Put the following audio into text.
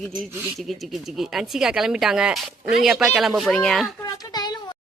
ஜிகி ஜிகி ஜிகி ஜிகி ஜிகி. அன்சிகா கிளம்பிட்டாங்க. நீங்கள் எப்போ கிளம்ப போறீங்க?